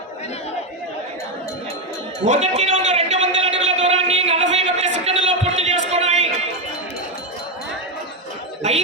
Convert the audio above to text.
మొదటి రౌండ్ 200 అడుగుల దూరాన్ని 41 సెకండ్లలో పూర్తి చేసుకున్నాయి.